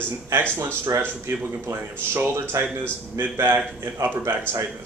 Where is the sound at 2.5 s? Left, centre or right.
Right.